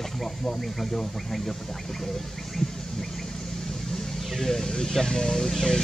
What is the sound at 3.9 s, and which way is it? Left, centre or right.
Vehicle, centre.